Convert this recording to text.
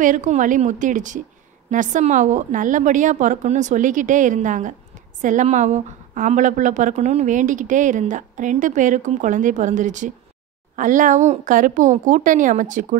பேருக்கும் வலி முத்திடுச்சு. நர்சம்மாவோ நல்லபடியாக பிறக்கணும்னு சொல்லிக்கிட்டே இருந்தாங்க. செல்லம்மாவோ ஆம்பளை புள்ள பிறக்கணும்னு வேண்டிக்கிட்டே இருந்தா. ரெண்டு பேருக்கும் குழந்தை பிறந்துருச்சு. அல்லாவும் கருப்பும் கூட்டணி அமைச்சு.